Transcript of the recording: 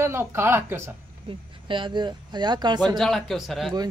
ನಾವು ಕಾಳು ಹಾಕ್ತೇವೆ ಸರ್. ಅದು ಯಾವ ಕಾಳು? ಗೊಂಜಾಳ ಹಾಕ್ತೇವೆ ಸರ್.